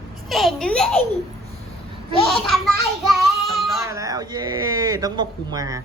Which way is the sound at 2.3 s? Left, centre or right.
Centre.